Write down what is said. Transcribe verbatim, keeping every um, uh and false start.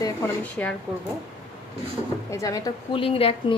এখন আমি শেয়ার করব। এই যে আমি একটা কুলিং র্যাক নিয়ে।